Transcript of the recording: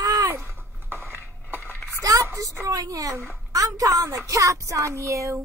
God! Stop destroying him! I'm calling the cops on you!